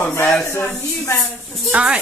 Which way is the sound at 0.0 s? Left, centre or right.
Left.